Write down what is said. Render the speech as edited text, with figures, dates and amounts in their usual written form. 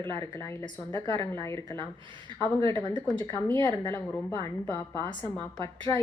இருக்கலாம், இல்லை சொந்தக்காரங்களாக இருக்கலாம். அவங்ககிட்ட வந்து கொஞ்சம் கம்மியாக இருந்தாலும் அவங்க ரொம்ப அன்பாக, பாசமாக, பற்றாக.